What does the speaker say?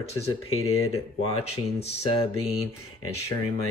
Participated, watching, subbing, and sharing my